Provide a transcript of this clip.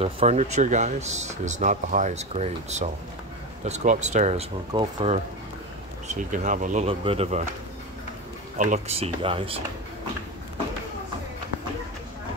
The furniture, guys, is not the highest grade, so let's go upstairs. We'll go for, so you can have a little bit of a look-see, guys.